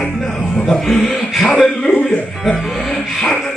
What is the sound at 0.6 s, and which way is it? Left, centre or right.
Speech, centre.